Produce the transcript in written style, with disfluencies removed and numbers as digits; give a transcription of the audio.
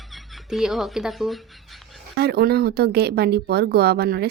ᱛᱤᱭᱳᱜ ᱦᱚᱜ ᱠᱮᱫᱟ ᱠᱚ᱾ ᱟᱨ ᱚᱱᱟ ᱦᱚᱛᱚ ᱜᱮᱫ ᱵᱟᱸᱰᱤ ᱯᱚᱨ ᱜᱚ ᱵᱟᱵᱟ ᱱᱚᱰᱮ᱾